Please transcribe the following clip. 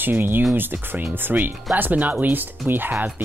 To use the Crane 3. Last but not least, we have the